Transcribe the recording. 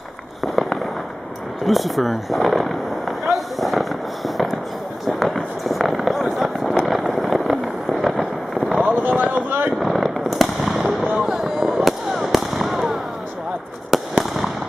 Lucifer. Alle gaan wij overheen.